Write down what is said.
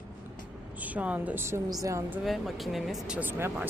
Şu anda ışığımız yandı ve makinemiz çalışmaya başladı.